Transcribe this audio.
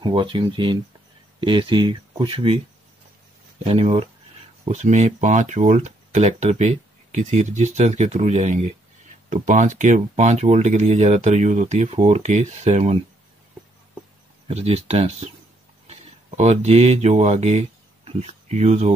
Washing machine, AC, कुछ भी anymore, उसमें 5 वोल्ट कलेक्टर पे किसी रेजिस्टेंस के थ्रू जाएंगे। तो 5 वोल्ट के लिए ज़्यादातर यूज़ होती है 4K7 resistance. और ये जो आगे यूज़ हो।